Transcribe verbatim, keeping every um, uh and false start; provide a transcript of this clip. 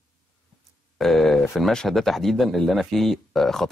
آه، في المشهد ده تحديدا اللي أنا فيه آه، خطيب.